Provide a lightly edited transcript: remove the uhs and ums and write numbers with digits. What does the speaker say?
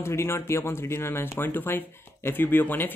3D naught P upon 3D naught minus 0.25, FUB upon F.